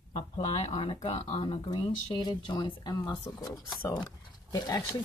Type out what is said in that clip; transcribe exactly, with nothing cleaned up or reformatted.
Apply arnica on a green shaded joints and muscle groups. So it actually